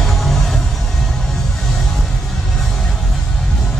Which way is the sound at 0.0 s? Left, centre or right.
Centre.